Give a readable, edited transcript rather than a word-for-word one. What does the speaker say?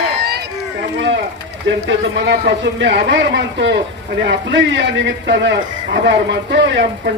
त्यामुळं जनतेचं मनापासून मी आभार मानतो आणि आपलंही या निमित्तानं आभार मानतो. या.